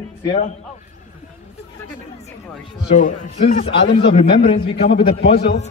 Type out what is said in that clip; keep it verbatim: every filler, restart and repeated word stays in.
Sierra? So, since this island is of remembrance, we come up with a puzzle.